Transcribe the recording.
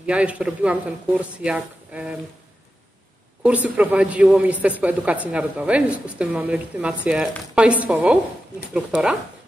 Ja jeszcze robiłam ten kurs, jak kursy prowadziło Ministerstwo Edukacji Narodowej, w związku z tym mam legitymację państwową instruktora.